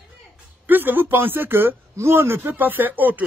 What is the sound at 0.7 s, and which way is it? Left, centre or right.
Speech, right.